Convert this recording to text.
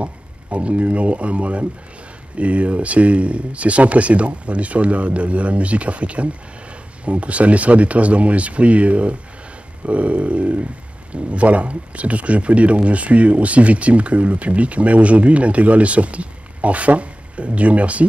En numéro 1 moi-même. Et c'est sans précédent dans l'histoire de la musique africaine. Donc ça laissera des traces dans mon esprit. Voilà, c'est tout ce que je peux dire. Donc je suis aussi victime que le public. Mais aujourd'hui, l'intégrale est sortie. Enfin, Dieu merci.